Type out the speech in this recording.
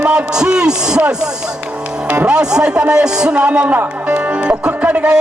Of Jesus. రా సైతాన, యేసు నామమున ఒక్కొక్కటిగా.